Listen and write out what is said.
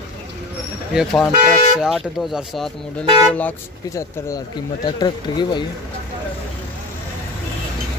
ये farm track से 8 2007 model, 2,75,000 कीमत है ट्रैक्टर की भाई।